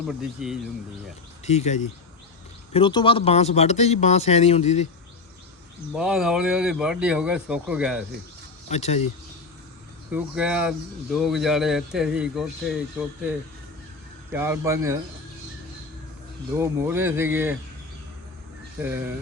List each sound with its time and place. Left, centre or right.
0.1 s speech: centre
1.5 s speech: centre
5.9 s speech: centre
8.7 s speech: centre
10.1 s speech: centre
14.3 s speech: centre
16.6 s speech: centre
18.8 s speech: centre